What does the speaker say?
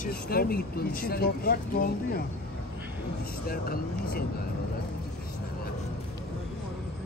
Dişler mi gitti onun İçi dişler? Toprak doldu ya. Dişler kalın değil senin galiba. Biraz dişler ya.